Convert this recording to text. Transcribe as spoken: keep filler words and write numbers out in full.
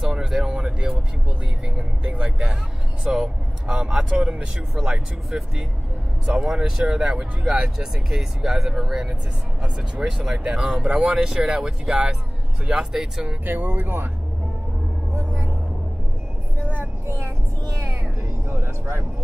Owners, they don't want to deal with people leaving and things like that. So um, I told them to shoot for like two fifty. So I wanted to share that with you guys just in case you guys ever ran into a situation like that. Um, but I wanted to share that with you guys. So y'all stay tuned. Okay, where are we going? We're gonna fill up the A T M. There you go. That's right, boy.